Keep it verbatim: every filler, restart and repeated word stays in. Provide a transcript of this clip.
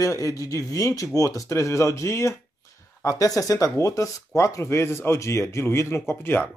De, de vinte gotas três vezes ao dia, até sessenta gotas quatro vezes ao dia, diluído num copo de água.